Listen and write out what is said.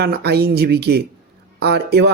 আইনজীবীকে। আর এবার।